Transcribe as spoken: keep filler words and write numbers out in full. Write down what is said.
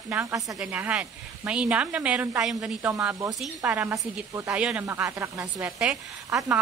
Ng kasaganahan. Mainam na meron tayong ganito, mga bossing, para masigit po tayo na maka-attract ng swerte at maka